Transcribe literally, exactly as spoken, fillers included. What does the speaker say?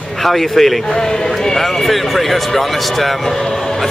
How are you feeling? Um, I'm feeling pretty good, to be honest. Um, I